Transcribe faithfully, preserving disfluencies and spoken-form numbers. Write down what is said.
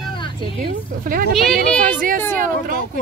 Você viu? Eu falei, ah, dá pra ele fazer assim, ó, no tronco.